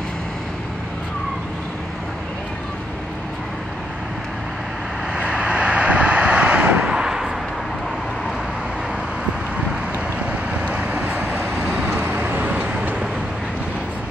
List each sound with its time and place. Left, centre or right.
5.1 s vehicle: centre
6.9 s a sound: centre
10.5 s vehicle: right